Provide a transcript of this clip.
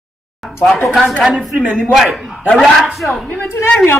Faako kankan ne firi m'anim wae. Awura. Memetu na ahwia.